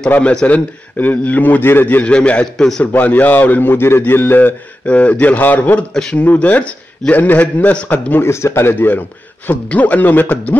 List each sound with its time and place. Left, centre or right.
0.2 s a man's voice: centre
0.9 s a man's voice: left
2.0 s a man's voice: left
2.5 s a man's voice: centre
2.8 s a man's voice: left
4.8 s a man's voice: left
8.2 s speech: left
8.7 s a man's voice: left